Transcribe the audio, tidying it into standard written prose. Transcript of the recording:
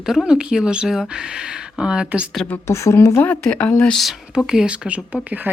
Подарунок їй ложила. Теж треба поформувати, але ж поки я ж кажу, поки хай.